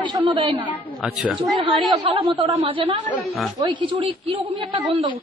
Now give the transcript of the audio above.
পরিচ্ছন্ন দেয় না। আচ্ছা। খিচুড়ির হাঁড়িও ভালো মতো ওরা মাজে না। ওই খিচুড়ি কিরকমই একটা গন্ধ।